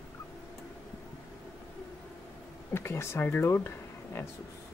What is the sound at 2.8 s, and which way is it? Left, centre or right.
Speech, left.